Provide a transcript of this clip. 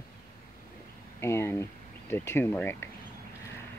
And the turmeric.